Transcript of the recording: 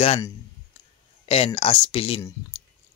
And Aspilin.